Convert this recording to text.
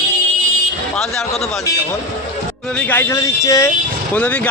পাশ আর কত পাশ বল? প্রণবী গাড়ি ঠেলে দিচ্ছে, প্রণবী।